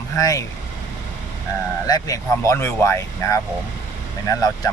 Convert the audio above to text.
ให้ แลกเปลี่ยนความร้อนไวๆนะครับผมดังนั้นเราจำ